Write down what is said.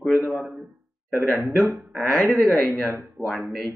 എന്ന് പറഞ്ഞു. അത് രണ്ടും ആഡ് ചെയ്ത് കഴിഞ്ഞാൽ 180.